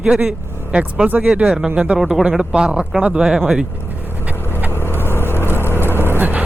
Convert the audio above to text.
ഒരു എക്സ്പൾസ് ഒക്കെ ആയിട്ട് വരണം ഇങ്ങനത്തെ റോട്ടിൽ കൂടെ ഇങ്ങോട്ട് പറക്കണ ദ്വയമാതിരി.